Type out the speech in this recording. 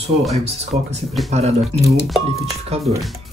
Aí vocês colocam esse preparado aqui no liquidificador.